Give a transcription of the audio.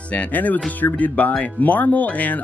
And it was distributed by Marmel and